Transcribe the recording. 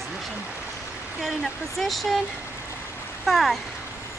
Get in a position. 5.